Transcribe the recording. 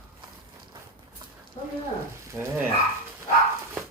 네.